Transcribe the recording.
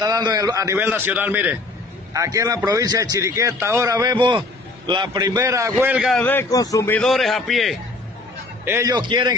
Está dando a nivel nacional, mire. Aquí en la provincia de Chiriquí, hasta ahora vemos la primera huelga de consumidores a pie. Ellos quieren